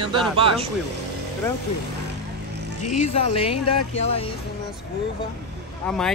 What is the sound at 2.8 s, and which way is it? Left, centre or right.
Speech, centre.